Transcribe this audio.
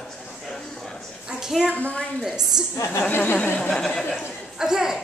I can't mime this. Okay.